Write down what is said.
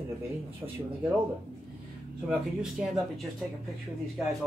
To be, especially when they get older. So now, can you stand up and just take a picture of these guys?